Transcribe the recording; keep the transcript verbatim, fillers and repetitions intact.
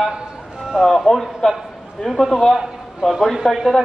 法律かということがご理解いただ。